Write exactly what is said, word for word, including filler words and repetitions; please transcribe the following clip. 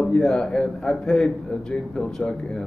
Yeah, and I paid uh, Gene Pilchuck and.